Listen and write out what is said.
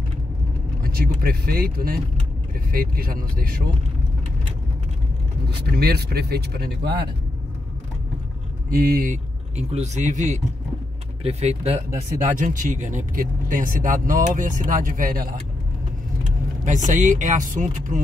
Antigo prefeito, né? Prefeito que já nos deixou. Um dos primeiros prefeitos de Paranaiguara. E, inclusive, prefeito da cidade antiga, né? Porque tem a cidade nova e a cidade velha lá. Mas isso aí é assunto para um